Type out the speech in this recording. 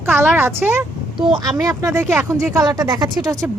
Colour আছে। তো আমি আপনাদেরকে এখন যে কালারটা দেখাচ্ছি এটা হচ্ছে।